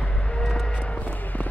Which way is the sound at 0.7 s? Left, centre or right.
Left.